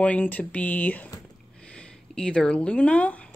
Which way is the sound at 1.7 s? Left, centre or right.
Centre.